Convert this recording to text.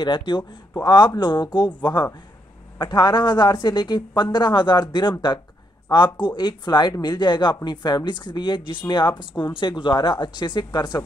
रहते हो तो आप लोगों को वहाँ 18,000 से लेके 15,000 दिरहम तक आपको एक फ़्लाइट मिल जाएगा अपनी फैमिलीज़ के लिए, जिसमें आप सुकून से गुजारा अच्छे से कर सको।